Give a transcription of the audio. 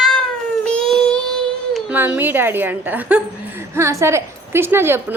Mummy daddy అంట. సరే కృష్ణ చెప్పు.